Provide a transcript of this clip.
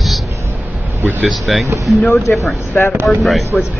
With this thing? No difference. That ordinance was